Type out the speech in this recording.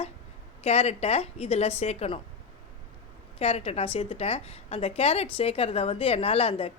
கேரட்டை இதில் சேர்க்கணும். கேரட்டை நான் சேர்த்துட்டேன். அந்த கேரட் சேர்க்குறத வந்து என்னால் அந்த